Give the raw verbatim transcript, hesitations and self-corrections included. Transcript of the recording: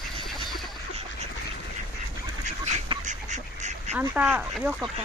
Antaa joka.